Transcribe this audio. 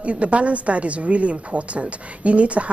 The balanced diet is really important. You need to